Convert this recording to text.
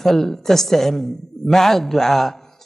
فلتستعن مع الدعاء.